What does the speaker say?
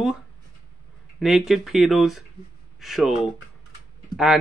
Naked Pedos Show.